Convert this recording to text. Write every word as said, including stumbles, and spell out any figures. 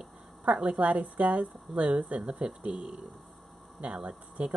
Partly cloudy skies, lows in the fifties. Now let's take a